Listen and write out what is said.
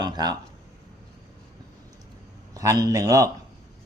รองเท้า พันหนึ่งรอบ